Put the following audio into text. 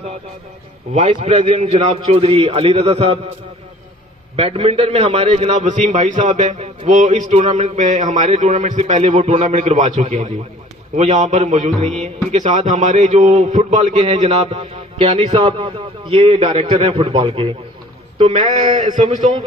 Vice president जनाब चौधरी अली रजा साहब। Badminton में हमारे जनाब वसीम भाई साहब हैं, वो इस टूर्नामेंट में हमारे टूर्नामेंट से पहले वो टूर्नामेंट करवा चुके हैं जी, वो यहाँ पर मौजूद नहीं है। उनके साथ हमारे जो फुटबॉल के हैं जनाब क्यानी साहब, ये डायरेक्टर हैं फुटबॉल के। तो मैं समझता हूँ।